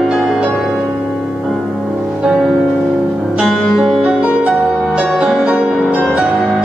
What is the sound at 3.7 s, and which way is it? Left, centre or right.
Music, centre.